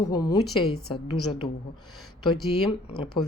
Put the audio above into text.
Мучається, дуже довго, тоді.